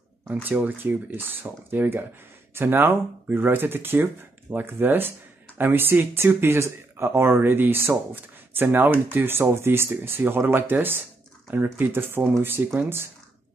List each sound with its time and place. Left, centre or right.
0.3 s speech: right